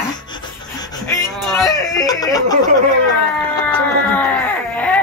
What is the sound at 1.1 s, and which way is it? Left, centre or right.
Speech, centre.